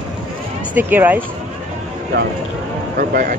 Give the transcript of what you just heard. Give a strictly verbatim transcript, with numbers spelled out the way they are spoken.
Sticky rice? Yeah. Or buy.